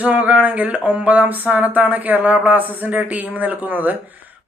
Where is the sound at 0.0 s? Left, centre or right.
Right.